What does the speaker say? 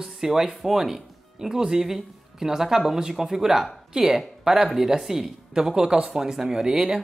Seu iPhone, inclusive o que nós acabamos de configurar, que é para abrir a Siri. Então eu vou colocar os fones na minha orelha.